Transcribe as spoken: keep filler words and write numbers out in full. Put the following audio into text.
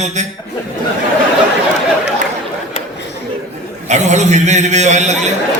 होते, हळूहळू हिरवे हिरवे व्हायला लागले.